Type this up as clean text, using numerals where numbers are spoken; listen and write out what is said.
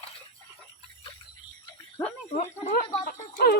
এখানে একটা গর্ত ছিল।